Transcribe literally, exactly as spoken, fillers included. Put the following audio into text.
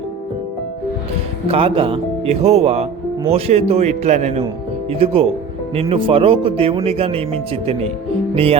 కాగా యెహోవా మోషేతో ఇట్లనెను, ఇదిగో, నిన్ను ఫరోకు దేవునిగా నియమించితిని. నీ.